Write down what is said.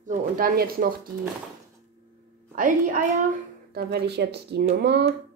So, und dann jetzt noch die Aldi-Eier. Da werde ich jetzt die Nummer.